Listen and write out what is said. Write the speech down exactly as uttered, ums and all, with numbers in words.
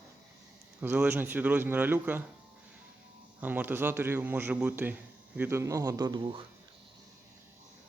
В залежності від розміру люка, амортизаторів може бути від одного до двох.